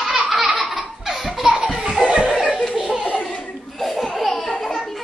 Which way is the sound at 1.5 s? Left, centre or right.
Centre.